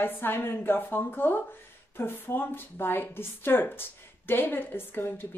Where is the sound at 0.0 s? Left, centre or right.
Left.